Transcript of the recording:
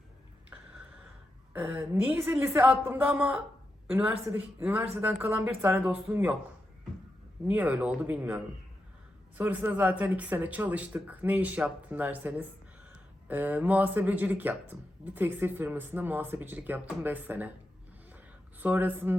Niyeyse lise aklımda ama üniversiteden kalan bir tane dostum yok. Niye öyle oldu bilmiyorum. Sonrasında zaten 2 sene çalıştık. Ne iş yaptın derseniz muhasebecilik yaptım. Bir tekstil firmasında muhasebecilik yaptım 5 sene. Sonrasında